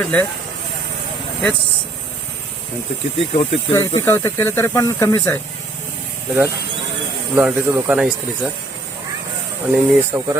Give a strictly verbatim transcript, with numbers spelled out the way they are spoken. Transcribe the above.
भेटले हेच. त्यांचं किती कौतुक केलं. किती कौतुक केलं तरी पण कमीच आहे. नगर लॉन्ड्रीचं दुकान आहे इस्त्रीचं आणि मी सावकार.